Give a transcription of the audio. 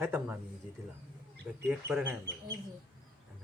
খাইতাম না আমি, এই যে দিলাম ব্যক্তি একবারে খাই। এই যে।